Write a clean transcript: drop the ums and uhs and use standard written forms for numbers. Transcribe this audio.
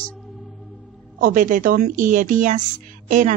Obed-edom y Edías eran